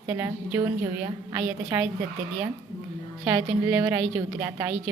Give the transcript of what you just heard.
चला जेवून घेऊया. आई आता शाळेत जातली या. शाळेतून इल्यावर आई जेवतली. आता आई.